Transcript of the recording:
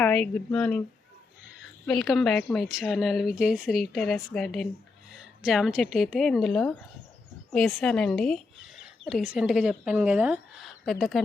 Hi, good morning. Welcome back my channel Vijayasri terrace garden. జామ చెట్టు అయితే ఇందులో వేసానండి. రీసెంట్గా చెప్పాను కదా, పెద్ద.